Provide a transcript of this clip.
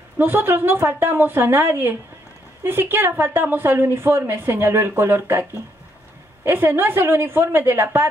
Nosotros no faltamos a nadie, ni siquiera faltamos al uniforme, señaló el color caqui. Ese no es el uniforme de la patria.